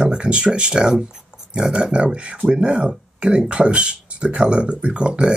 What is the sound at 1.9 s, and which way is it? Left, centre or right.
Speech, right.